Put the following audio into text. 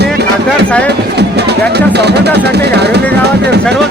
खासदार साहेब यांच्या स्वागतासाठी घारोली गावातील सर्व.